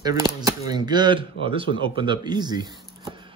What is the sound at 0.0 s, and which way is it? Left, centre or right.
Speech, centre.